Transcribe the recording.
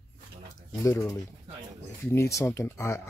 Literally, if you need something, I